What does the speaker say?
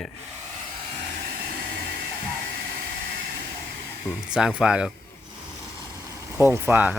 สร้างฝ้ากับ โค้งฝ้าครับ